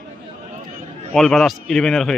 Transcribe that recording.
All brothers ইলেভেনের হয়ে।